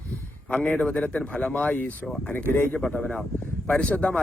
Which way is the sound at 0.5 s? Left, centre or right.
Left.